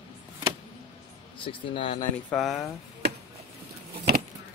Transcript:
$69.95.